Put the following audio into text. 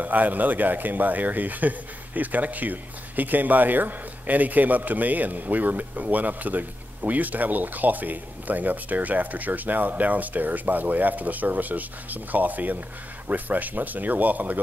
I had another guy came by here. He's kind of cute. He came by here, and he came up to me, and we went up to the... We used to have a little coffee thing upstairs after church. Now downstairs, by the way, after the services, some coffee and refreshments, and you're welcome to go.